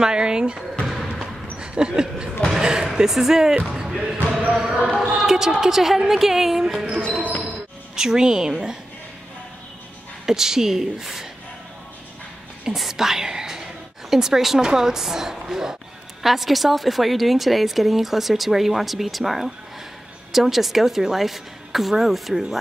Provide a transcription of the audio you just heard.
Admiring. This is it. Get your head in the game. Dream. Achieve. Inspire. Inspirational quotes. Ask yourself if what you're doing today is getting you closer to where you want to be tomorrow. Don't just go through life, grow through life.